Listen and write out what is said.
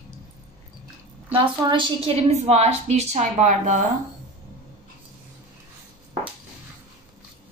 Daha sonra şekerimiz var. 1 çay bardağı.